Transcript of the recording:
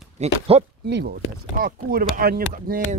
Hopp, mi volt ez? A kurva anyjuk,